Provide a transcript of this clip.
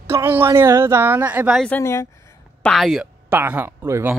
公关联合长，那113年8月8号，瑞丰。